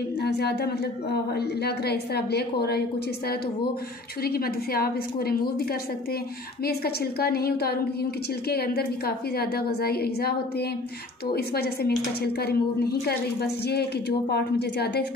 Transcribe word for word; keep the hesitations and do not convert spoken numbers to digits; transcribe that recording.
ज़्यादा मतलब लग रहा है इस तरह ब्लैक हो रहा है या कुछ इस तरह, तो वो छुरी की मदद से आप इसको रिमूव भी कर सकते हैं। मैं इसका छिलका नहीं उतारूँगी क्योंकि छिलके के अंदर भी काफ़ी ज़्यादा ग़िज़ाई अज्जा होते हैं, तो इस वजह से मैं इसका छिलका रिमूव नहीं कर रही। बस ये है कि जो पार्ट मुझे ज़्यादा इसका।